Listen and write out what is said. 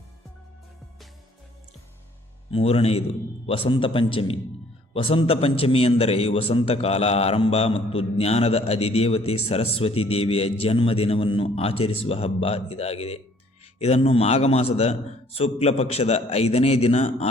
ಮೂರನೆಯದು ವಸಂತ ಪಂಚಮಿ. ವಸಂತ ಪಂಚಮಿ ಎಂದರೆ ವಸಂತಕಾಲ ಆರಂಭ ಮತ್ತು ಜ್ಞಾನದ ಅಧಿದೇವತೆ ಸರಸ್ವತಿ ದೇವಿಯ ಜನ್ಮದಿನವನ್ನು ಆಚರಿಸುವ ಹಬ್ಬ ಇದಾಗಿದೆ. ಇದನ್ನು ಮಾಘ ಮಾಸದ ಶುಕ್ಲ ಪಕ್ಷದ 5ನೇ ದಿನ.